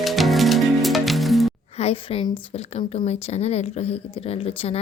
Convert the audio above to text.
Hi friends, welcome to my channel. ಎಲ್ಲರೂ ಹೇಗಿದ್ದೀರಾ? ಎಲ್ಲರೂ ಚೆನ್ನಾಗಿ.